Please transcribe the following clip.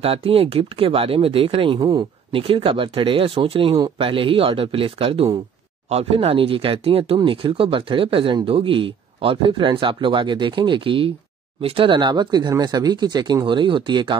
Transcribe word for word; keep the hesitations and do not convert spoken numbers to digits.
बताती हैं गिफ्ट के बारे में देख रही हूँ, निखिल का बर्थडे है, सोच रही हूँ पहले ही ऑर्डर प्लेस कर दूँ। और फिर नानी जी कहती हैं तुम निखिल को बर्थडे प्रेजेंट दोगी। और फिर फ्रेंड्स आप लोग आगे देखेंगे कि मिस्टर अनावत के घर में सभी की चेकिंग हो रही होती है। काम।